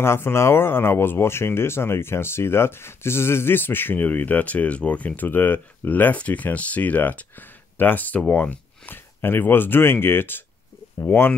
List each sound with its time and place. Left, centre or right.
0.0 s speech: left